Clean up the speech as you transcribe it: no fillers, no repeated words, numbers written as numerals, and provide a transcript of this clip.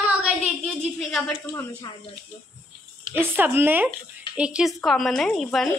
मौका देती हूँ जीतने का, पर तुम हमेशा हार जाती हो। इस सब में एक चीज़ कॉमन है, वन।